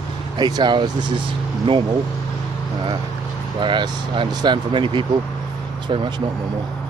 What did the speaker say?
8 hours, this is normal, whereas I understand for many people it's very much not normal.